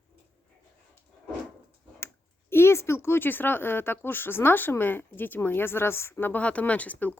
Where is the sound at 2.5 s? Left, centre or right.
Left.